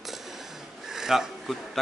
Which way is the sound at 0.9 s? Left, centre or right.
Centre.